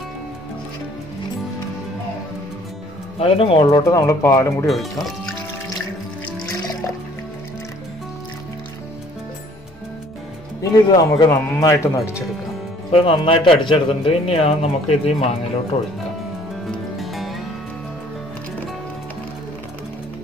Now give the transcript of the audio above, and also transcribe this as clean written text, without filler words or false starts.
അതിന്റെ മുകളിലോട്ട് നമ്മൾ പാലും കൂടി ഒഴിക്കാം. ഇനി ഇത് നമുക്ക് നന്നായിട്ടൊന്ന് അടിച്ചെടുക്കാം. അപ്പോൾ നന്നായിട്ട് അടിച്ചെടുത്തിട്ടുണ്ട്. ഇനി നമുക്ക് ഇത് ഈ മാങ്ങയിലോട്ട് ഒഴിക്കാം.